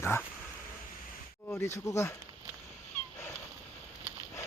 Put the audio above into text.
우리 초코가.